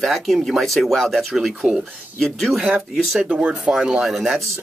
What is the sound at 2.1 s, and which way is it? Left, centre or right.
Speech, centre.